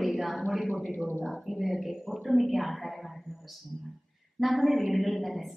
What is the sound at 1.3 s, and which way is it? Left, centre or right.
A woman's voice, centre.